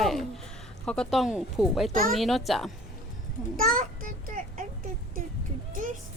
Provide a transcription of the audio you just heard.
เขาก็ต้องผูกไว้ตรงนี้เนาะจ้ะ This.